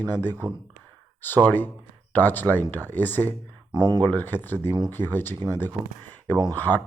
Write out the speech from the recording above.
কিনা দেখুন, sorry, touch লাইনটা এসে মঙ্গলের ক্ষেত্রে দ্বিমুখী হয়েছে কিনা দেখুন, এবং হার্ট।